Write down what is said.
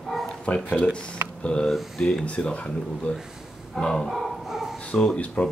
5 pellets per day instead of 100 over now. So it's probably.